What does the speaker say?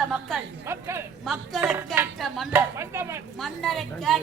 மக்கள், மக்களுக்கேற்ற மன்னர், மன்னருக்கேற்ற.